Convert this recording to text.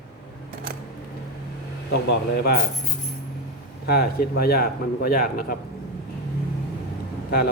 ต้องบอกเลยว่า ถ้าคิดว่ายากมันก็ยากนะครับ ถ้าเรา